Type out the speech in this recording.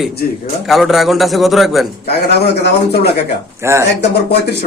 জি কাকা। কালো ড্রাগনটা আছে, কত রাখবেন? কাকা, ড্রাগন দাম চলবে না কাকা। হ্যাঁ। একদম 3500।